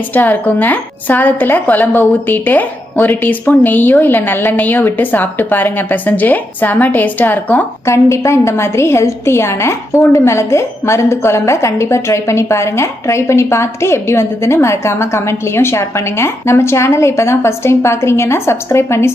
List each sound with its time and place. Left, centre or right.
0.1 s a woman's voice: left
7.9 s a woman's voice: left